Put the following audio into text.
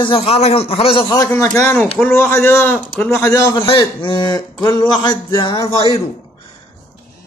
يتحرك، محدش يتحرك من مكانه، كل واحد يقف في الحيط، كل واحد يرفع ايده.